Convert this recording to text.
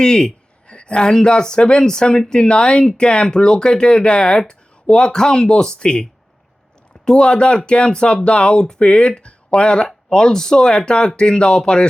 And the 779 camp located at Wakham Bosti. Two other camps of the outfit were also attacked in the operation.